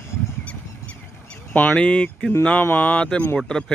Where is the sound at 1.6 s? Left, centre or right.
Left.